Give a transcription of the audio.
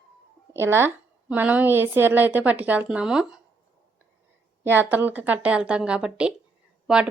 ఇలా మనం ఏ చీరలు అయితే పట్టుకెళ్తున్నామో యాత్రలకు కట్ట వెళ్తాం కాబట్టి వాటి.